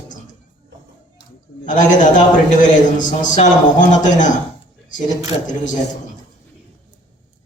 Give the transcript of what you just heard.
అలాగే దాదాపు 2500 సంవత్సరాల మహోన్నతమైన చరిత్ర తెలుగు జాతికి ఉంది.